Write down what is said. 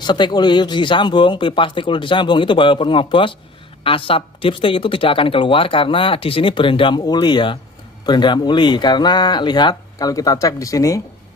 Stik uli itu disambung, pipa stik uli disambung, itu walaupun ngobos, asap dipstick itu tidak akan keluar karena di sini berendam uli ya, berendam uli. Karena lihat kalau kita cek di sini,